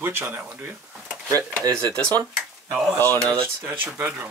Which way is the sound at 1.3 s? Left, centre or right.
Right.